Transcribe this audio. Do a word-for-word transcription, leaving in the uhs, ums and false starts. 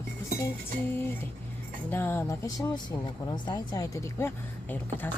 구 센티미터 네, 무난하게 심을 수 있는 그런 사이즈 아이들이고요. 네, 이렇게 다섯.